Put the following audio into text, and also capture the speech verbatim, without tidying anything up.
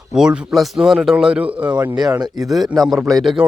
Wolf plus എന്ന് പറഞ്ഞിട്ടുള്ള ഒരു ഏഹ്, വണ്ടിയാണ് ഇത്. നമ്പർ പ്ലേറ്റ് ഒക്കെ.